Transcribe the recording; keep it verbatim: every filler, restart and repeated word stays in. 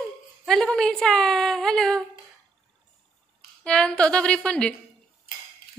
Halo pemirsa, halo. Ngantuk ta pripun, Dik?